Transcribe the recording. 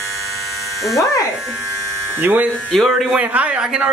What? You already went higher. I can already.